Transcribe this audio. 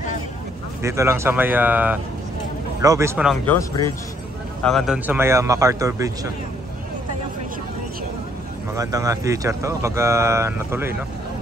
Dito lang sa may loob mismo ng Jones Bridge hanggang doon sa may MacArthur Bridge. Kita yung Friendship Bridge. Magandang feature to pag natuloy, no?